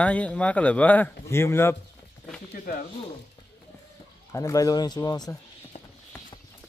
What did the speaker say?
Nima qilib, ha? Yemlab Ketadi bu. Qani baylovingchi bo'lmasa.